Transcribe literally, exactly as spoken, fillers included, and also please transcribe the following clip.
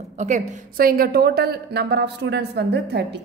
Okay, so இங்கே total number of students வந்து thirty.